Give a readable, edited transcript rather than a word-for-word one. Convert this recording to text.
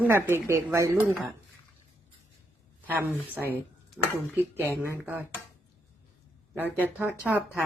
ำหรับเด็กๆวัยรุ่นค่ะ ทำใส่มะรุมพริกแกงนั่นก็ เราจะชอบท